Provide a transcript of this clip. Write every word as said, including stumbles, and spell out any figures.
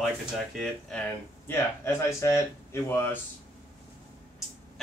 Like the jacket, and yeah, as I said, it was.